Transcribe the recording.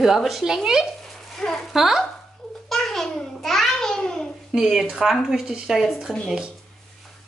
Körbe schlängelt? Ha? Dahin, dahin. Nee, tragen tue ich dich da jetzt drin nicht.